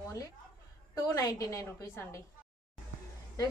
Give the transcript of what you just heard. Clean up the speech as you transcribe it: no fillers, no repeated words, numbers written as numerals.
Only 299 rupees అండి.